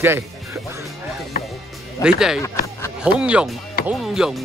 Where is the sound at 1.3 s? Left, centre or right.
Left.